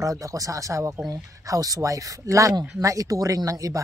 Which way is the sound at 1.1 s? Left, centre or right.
Right.